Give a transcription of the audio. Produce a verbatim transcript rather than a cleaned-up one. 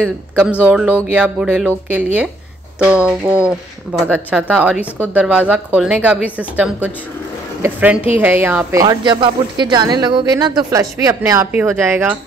कमज़ोर लोग या बूढ़े लोग के लिए, तो वो बहुत अच्छा था। और इसको दरवाज़ा खोलने का भी सिस्टम कुछ डिफरेंट ही है यहाँ पे। और जब आप उठ के जाने लगोगे ना तो फ्लश भी अपने आप ही हो जाएगा।